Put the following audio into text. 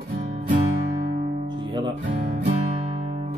So you hear that?